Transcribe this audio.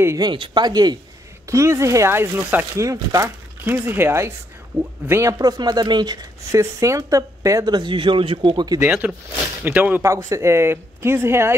Gente, paguei R$ 15 no saquinho, tá? R$ 15. Vem aproximadamente 60 pedras de gelo de coco aqui dentro. Então eu pago R$ 15.